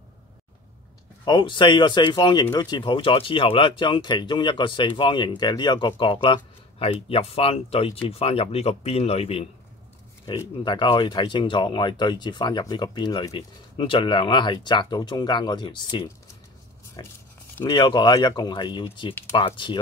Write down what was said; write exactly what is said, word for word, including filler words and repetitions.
好，四個四方形都摺好咗之後咧，將其中一個四方形嘅呢一個角啦，係入翻對接翻入呢個邊裏邊。咁大家可以睇清楚，我係對接翻入呢個邊裏邊，咁盡量咧係紮到中間嗰條線。係，咁呢一個咧，一共係要摺八次啦。